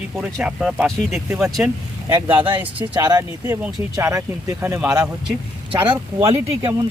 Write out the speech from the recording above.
করেছে। আপনারা পাশেই দেখতে পাচ্ছেন এক দাদা এসছে চারা নিতে এবং সেই চারা কিন্তু এখানে মারা হচ্ছে। চারার কোয়ালিটি কেমন?